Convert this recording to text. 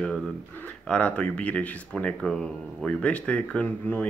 arată iubire și spune că o iubește, când nu.